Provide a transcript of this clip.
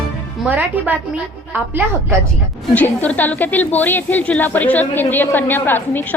मराठी बातमी आपल्या हक्काची. जिंतूर तालुक्यातील बोरी येथील जिल्हा परिषद केंद्रीय कन्या प्राथमिक.